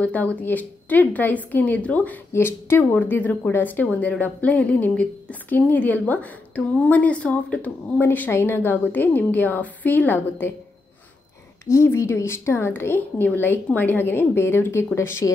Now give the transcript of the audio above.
ಗೊತ್ತಾಗುತ್ತೆ. ಎಷ್ಟೇ dry skin ಇದ್ದರೂ, ಎಷ್ಟೇ ಒಡೆದಿದ್ರು ಕೂಡ ಅಷ್ಟೇ, ಒಂದೆರಡು ಅಪ್ಲೈಯಲ್ಲಿ ನಿಮಗೆ ಸ್ಕಿನ್ ಇದೆಯಲ್ವ ತುಂಬಾ ಸಾಫ್ಟ್, ತುಂಬಾ ಶೈನಾಗಿ ಆಗುತ್ತೆ, ನಿಮಗೆ ಆ ಫೀಲ್ ಆಗುತ್ತೆ. ಈ ವಿಡಿಯೋ ಇಷ್ಟ ಆದರೆ ನೀವು ಲೈಕ್ ಮಾಡಿ, ಹಾಗೆಯೇ ಬೇರೆಯವ್ರಿಗೆ ಕೂಡ ಶೇರ್.